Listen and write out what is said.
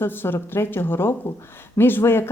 1943 року між вояками.